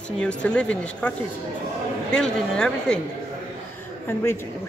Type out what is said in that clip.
Used to live in his cottage, building and everything. And we